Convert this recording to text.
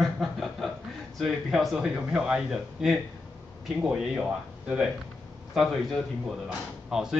所以不要说有没有 IE 的，因为苹果也有啊，对不对？Safari 就是苹果的吧，好，所以。